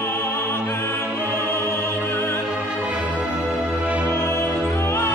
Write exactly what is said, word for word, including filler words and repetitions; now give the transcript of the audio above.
(no speech)